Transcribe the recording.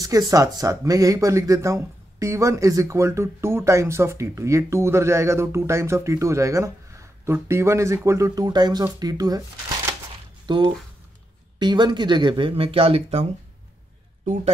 इसके साथ साथ मैं यहीं पर लिख देता हूँ T1 is equal to 2 times of T2। ये 2 उधर जाएगा तो 2 times of T2 हो जाएगा ना, तो T1 is equal to 2 times of T2 है। तो T1 की जगह पे मैं क्या लिखता हूँ, 2।